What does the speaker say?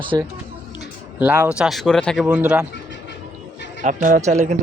লাউ চাষ করে থাকে বন্ধুরা। আপনারা চাইলে কিন্তু।